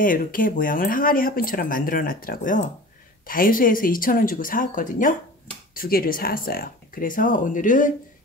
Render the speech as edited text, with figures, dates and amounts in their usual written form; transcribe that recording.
이렇게 모양을 항아리 화분처럼 만들어 놨더라고요. 다이소에서 2,000원 주고 사왔거든요. 두 개를 사왔어요. 그래서 오늘은